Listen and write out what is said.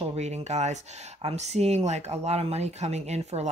Reading, guys. I'm seeing like a lot of money coming in for a lot.